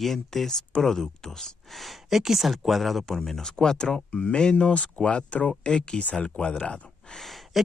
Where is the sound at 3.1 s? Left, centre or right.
Centre.